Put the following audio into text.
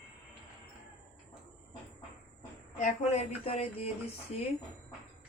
এখন এর ভিতরে দিয়ে দিচ্ছি।